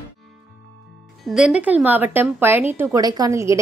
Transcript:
திண்டுக்கல் மாவட்டம் பழனி டு கொடைக்கானல்.